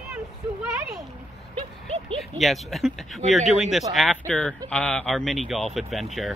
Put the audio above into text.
I'm sweating. Yes, we are doing this after our mini golf adventure.